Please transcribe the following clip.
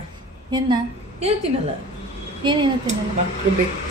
ಏನ? ಏನು ತಿನ್ನಲ್ಲ. ಏನೇನು ತಿನ್ನಲ್ಲ? ಮಕ್ಕಳು.